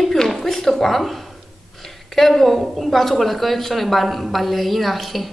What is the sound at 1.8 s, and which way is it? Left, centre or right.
A woman's voice, centre.